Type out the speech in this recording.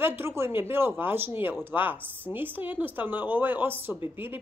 Sve drugo im je bilo važnije od vas. Niste jednostavno ovoj osobi bili.